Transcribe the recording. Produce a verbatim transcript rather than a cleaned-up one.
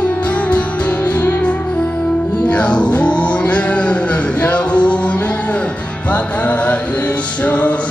Я умер, я умер, пока еще.